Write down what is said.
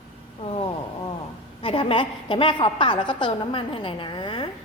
โอ้โอ้อ่ะเดี๋ยวแม่ขอปาดแล้วก็เติมน้ำมันให้หน่อยนะ